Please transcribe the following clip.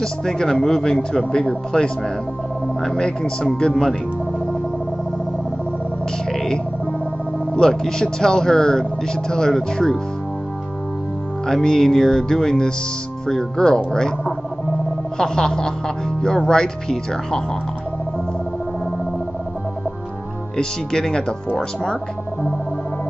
Just thinking of moving to a bigger place, man. I'm making some good money. Okay. Look, you should tell her the truth. I mean, you're doing this for your girl, right? Ha ha ha ha. You're right, Peter. Ha ha ha. Is she getting a divorce, Mark?